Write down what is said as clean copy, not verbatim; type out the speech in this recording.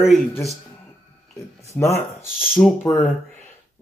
Just, it's not super.